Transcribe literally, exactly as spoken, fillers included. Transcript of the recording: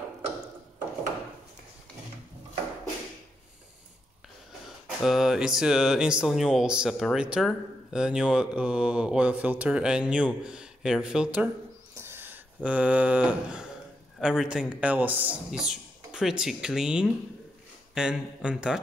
Uh, it's uh, install new oil separator, uh, new uh, oil filter and new air filter. Uh, everything else is pretty clean and untouched.